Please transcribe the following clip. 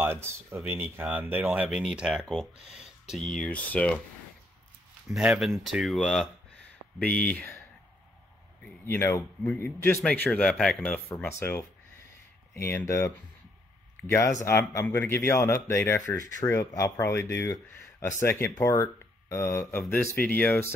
Rods of any kind. They don't have any tackle to use, so I'm having to be, you know, just make sure that I pack enough for myself. And guys, I'm going to give y'all an update after this trip. I'll probably do a second part of this video.